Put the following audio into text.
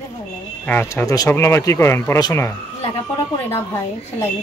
আচ্ছা, তো স্বপ্ন কি করেন, পড়াশোনা? লেখাপড়া করি না ভাই, সেলাই।